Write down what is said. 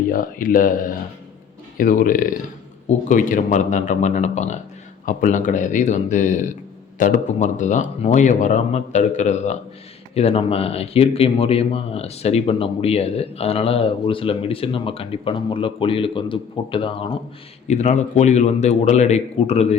இல்லை இது ஒரு ஊக்குவிக்கிற மருந்தான்ற மாதிரி நினப்பாங்க. அப்படிலாம் கிடையாது. இது வந்து தடுப்பு மருந்து தான். நோயை வராமல் தடுக்கிறது தான். இதை நம்ம இயற்கை மூலியமாக சரி பண்ண முடியாது. அதனால் ஒரு சில மெடிசன் நம்ம கண்டிப்பான முறையில் கோழிகளுக்கு வந்து போட்டு தான் ஆகணும். இதனால் கோழிகள் வந்து உடல் எடை கூடுறது.